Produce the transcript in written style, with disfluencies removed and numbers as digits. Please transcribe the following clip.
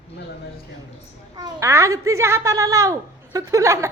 मला नाही आवडत. आग तिच्या हाताला लाव, तुला.